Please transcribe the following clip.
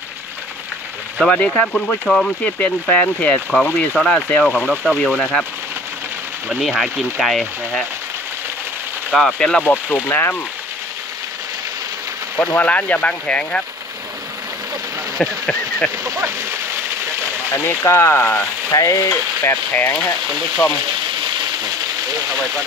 สวัสดีครับคุณผู้ชมที่เป็นแฟนเพจของ V Solar Cell ของดรวิวนะครับ วันนี้หากินไกลนะฮะ ก็เป็นระบบสูบน้ำ คนหัวล้านอย่าบังแผงครับ อันนี้ก็ใช้8แผงฮะคุณผู้ชม เอาไว้ก่อน